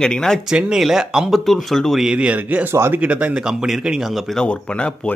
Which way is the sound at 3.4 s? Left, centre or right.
Centre.